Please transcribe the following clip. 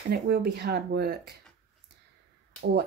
And it will be hard work, or